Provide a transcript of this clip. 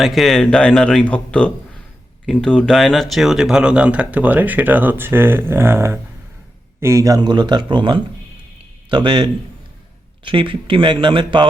অনেকে ডায়নারই ভক্ত, কিন্তু ডায়নার চেয়েও যে ভালো গান থাকতে পারে সেটা হচ্ছে এই গানগুলো তার প্রমাণ। তবে 350 ম্যাগনামের পাওয়ার।